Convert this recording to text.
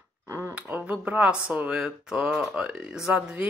выбрасывает за дверь.